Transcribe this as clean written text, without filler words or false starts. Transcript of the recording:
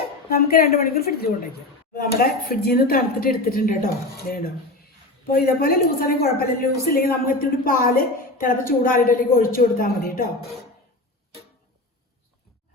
നമുക്ക് 2 മണിക്കൂർ ഫ്രിഡ്ജിൽ കൊണ്ടുവയ്ക്കാം. അപ്പോൾ നമ്മുടെ ഫ്രിഡ്ജിൽ നിന്ന് തണുത്തിട്ട് എടുത്തിട്ടുണ്ട് കേട്ടോ. ഇതേണ്ടോ. അപ്പോൾ ഇതേപോലെ ലൂസാണെങ്കിൽ കുഴപ്പമില്ല. ലൂസ് ഇല്ലെങ്കിൽ നമുക്ക് ഇത്തിരി പാല് തിളപ്പ് ചൂടാറിയിട്ടേക്ക് ഒഴിച്ചു കൊടുത്താൽ മതി കേട്ടോ.